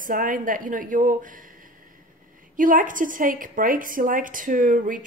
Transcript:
Sign that, you know, you like to take breaks, you like to